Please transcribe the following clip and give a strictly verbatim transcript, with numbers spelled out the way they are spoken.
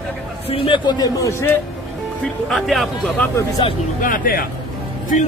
Filme kote manje, à terre pour toi, pas pour visage, pour à terre. Filme.